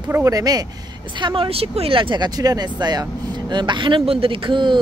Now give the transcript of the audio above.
프로그램에 3월 19일 날 제가 출연했어요. 많은 분들이 그